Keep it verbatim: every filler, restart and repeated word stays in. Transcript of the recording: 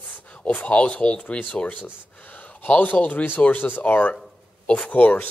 Of household resources. Household resources are, of course,